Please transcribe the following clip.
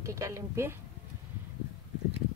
Que ya limpié.